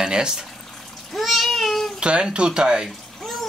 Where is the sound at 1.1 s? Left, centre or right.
Centre.